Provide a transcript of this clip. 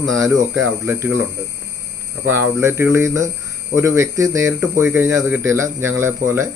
4 ഒക്കെ ഔട്ട്ലെറ്റുകളുണ്ട്. അപ്പോൾ ആ ഔട്ട്ലെറ്റുകളിൽ നിന്ന് ഒരു വ്യക്തി നേരിട്ട് പോയി കഴിഞ്ഞാൽ അത് കിട്ടില്ല. ഞങ്ങളെപ്പോലെ.